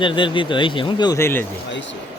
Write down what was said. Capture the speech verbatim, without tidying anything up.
દર્દી તો હશે. શું કેવું શૈલેષજી?